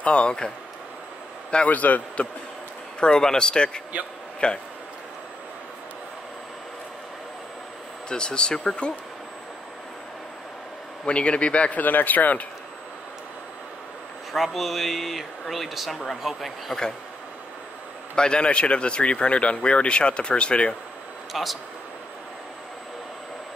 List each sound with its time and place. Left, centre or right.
0.0 s speech: left
1.7 s speech: left
3.0 s speech: centre
8.1 s speech: left
11.1 s speech: left
11.8 s speech: left
14.3 s speech: centre
18.1 s speech: left
21.3 s speech: centre